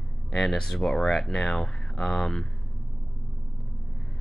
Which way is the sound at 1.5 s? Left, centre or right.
Left.